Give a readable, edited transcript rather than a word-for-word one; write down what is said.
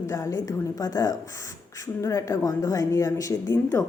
ডালে ধনে পাতা সুন্দর একটা গন্ধ হয়, নিরামিষের দিন তো।